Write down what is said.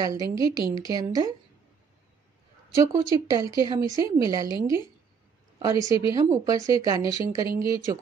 डाल देंगे टीन के अंदर। चोको चिप डाल के हम इसे मिला लेंगे और इसे भी हम ऊपर से गार्निशिंग करेंगे।